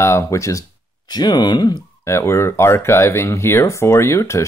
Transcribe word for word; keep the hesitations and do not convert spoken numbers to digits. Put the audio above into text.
uh, which is June, that we're archiving here for you to